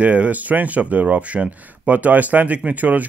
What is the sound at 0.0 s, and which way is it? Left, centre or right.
Speech, right.